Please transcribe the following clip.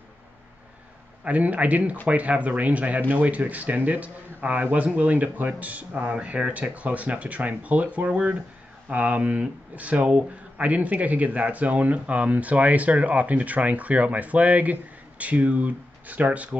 I didn't quite have the range, and I had no way to extend it. I wasn't willing to put Heretek close enough to try and pull it forward. So I didn't think I could get that zone. So I started opting to try and clear out my flag to start scoring.